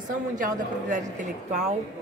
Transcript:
Mundial da Propriedade Intelectual.